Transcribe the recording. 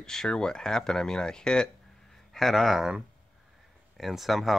Sure what happened. I mean, I hit head on and somehow